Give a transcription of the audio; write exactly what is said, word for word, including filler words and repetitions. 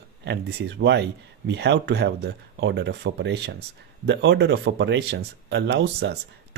And this is why we have to have the order of operations. The order of operations allows us to